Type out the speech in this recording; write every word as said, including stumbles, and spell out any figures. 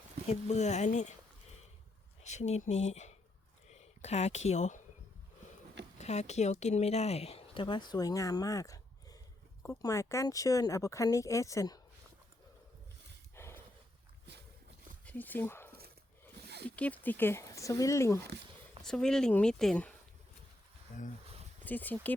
เห็ดเบื่ออันนี้ ชนิดนี้ ขาเขียว ขาเขียวกินไม่ได้ แต่ว่าสวยงามมาก Guck mal, ganz schön, aber kann nicht essen. Sie sind die giftige Zwilling, Zwilling mit den. Sie sind.